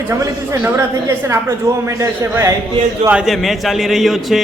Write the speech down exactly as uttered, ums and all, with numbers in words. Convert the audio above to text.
જમી લીધું છે, નવરા થઈ ગયા છે ને આપણે જોવા માંડ્યા છે ભાઈ આઈપીએલ. જો આજે મેચ ચાલી રહ્યો છે.